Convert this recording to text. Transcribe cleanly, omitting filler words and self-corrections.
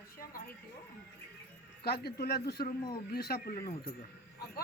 शेंगा आहे ती हो. का की तुला दुसरं मग बी सापडलं नव्हतं का?